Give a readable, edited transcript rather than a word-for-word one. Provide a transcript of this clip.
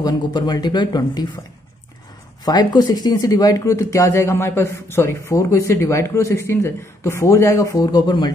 1 के ऊपर मल्टीप्लाई 25। 5 को 16 से डिवाइड करो तो क्या जाएगा हमारे पास, सॉरी 4 को इससे डिवाइड करो 16 से तो 4 जाएगा, 4 का ऊपर।